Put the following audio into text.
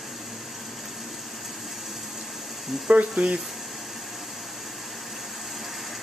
First, please.